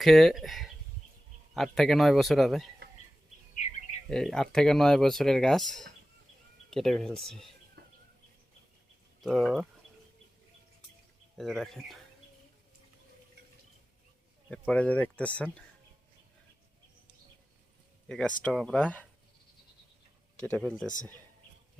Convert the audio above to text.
8 থেকে 9 বছর হবে। এই 8 থেকে 9 বছরের গাছ কেটে ফেলছি। তো এই যে দেখেন, এরপরে যে দেখতেছেন এই গাছটাও আমরা কেটে ফেলতেছি।